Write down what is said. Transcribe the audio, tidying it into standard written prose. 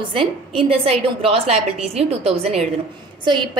இந்த சைடும் கிராஸ் லைபிலிட்டிஸ்லையும் 2000 எழுதணும். ஸோ இப்போ